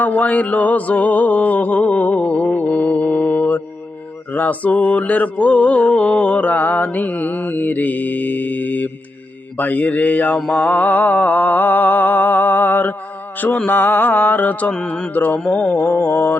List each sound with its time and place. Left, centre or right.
0.0 s music: left
4.3 s mantra: left
15.4 s music: left
15.7 s mantra: left